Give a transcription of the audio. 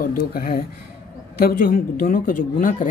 और 2 का है, तब जो हम दोनों का जो गुना करें।